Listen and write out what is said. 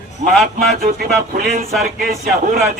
Mahatma Jyotiba फुलेंसारखे, Shahuraje.